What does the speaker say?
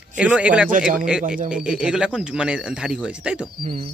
এগুলো এখন মানে ধাড়ি হয়েছে, তাই তো? হুম।